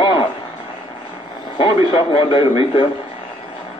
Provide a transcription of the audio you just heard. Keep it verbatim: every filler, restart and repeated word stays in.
On. Won't it be something one day to meet them?